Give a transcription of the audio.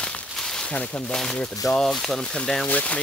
Kind of come down here with the dogs, let them come down with me.